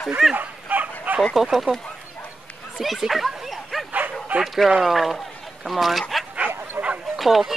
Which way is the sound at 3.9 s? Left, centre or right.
Right.